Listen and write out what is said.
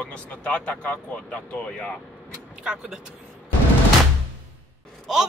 Odnosno tata, kako da to ja. Kako da to?